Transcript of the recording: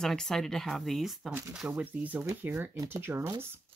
I'm excited to have these. They'll go with these over here into journals.